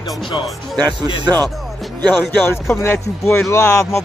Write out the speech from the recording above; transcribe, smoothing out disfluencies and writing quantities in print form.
Don't charge. That's what's up. Yo, yo, it's coming at you, boy, live. My